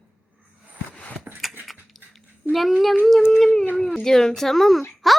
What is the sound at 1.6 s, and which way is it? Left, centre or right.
Dog, centre.